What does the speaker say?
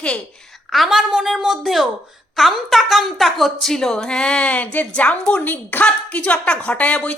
আমার মনের মধ্যেও কামতা কামতা করছিল, হ্যাঁ, যে জাম্বু নিঘাত কিছু একটা ঘটায়া বই।